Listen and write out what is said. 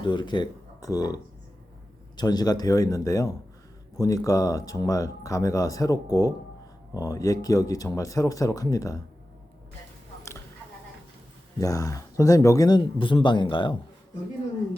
이렇게 그 전시가 되어 있는데요. 보니까 정말 감회가 새롭고 옛 기억이 정말 새록새록합니다. 야, 선생님 여기는 무슨 방인가요? 여기는